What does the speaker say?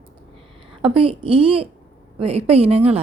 അപ്പോൾ ഈ ഇപ്പം ഇനങ്ങളായി.